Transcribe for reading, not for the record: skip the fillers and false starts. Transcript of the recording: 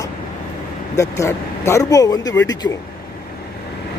இந்த டர்போ வந்து வெடிக்கும்.